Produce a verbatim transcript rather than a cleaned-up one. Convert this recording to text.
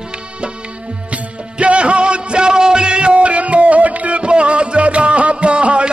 गेहूं चावल और मोट बाजरा।